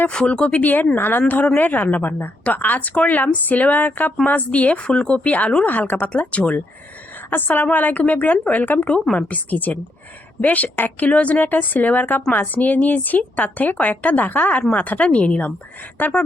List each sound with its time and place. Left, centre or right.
0.1 s speech: centre
0.4 s speech: left
0.9 s speech: left
1.5 s speech: left
4.9 s speech: left
5.3 s speech: left
5.6 s speech: left
6.3 s speech: left
7.3 s speech: left
11.3 s speech: left